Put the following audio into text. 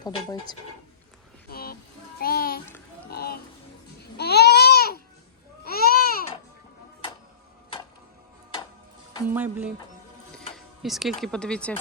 Подобається. Меблі. І скільки, подивіться,